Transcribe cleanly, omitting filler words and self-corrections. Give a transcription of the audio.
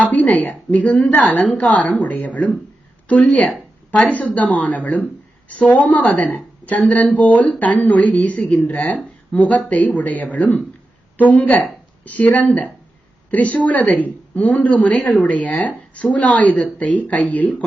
அபிநய மிகுந்த அலங்காரம் உடையவளும், துல்லிய பரிசுத்தமானவளும், சோமவதன சந்திரன் போல் தன்னொளி வீசுகின்ற முகத்தை உடையவளும், துங்க சிறந்த, திரிசூலதரி மூன்று முனைகளுடைய சூலாயுதத்தை கையில்